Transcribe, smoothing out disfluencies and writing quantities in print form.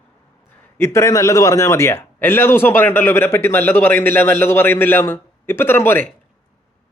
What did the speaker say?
ഇത്രയും നല്ലത് പറഞ്ഞാൽ മതിയാ? എല്ലാ ദിവസവും പറയണ്ടല്ലോ ഇവരെ പറ്റി നല്ലത് പറയുന്നില്ല, നല്ലത് പറയുന്നില്ല എന്ന്. ഇപ്പം ഇത്രയും പോരെ?